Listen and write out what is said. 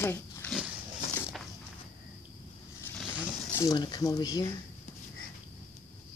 Okay. You want to come over here?